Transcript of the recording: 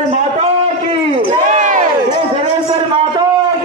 మాతా key జై. సర్వేశ్వరి మాతా.